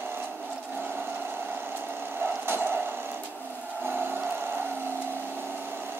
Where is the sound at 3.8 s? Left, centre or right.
Right.